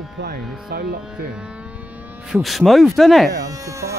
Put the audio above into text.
Plane, it's so locked in. Feels smooth, doesn't it? Yeah, I'm surprised.